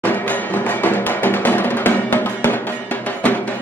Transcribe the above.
(no speech)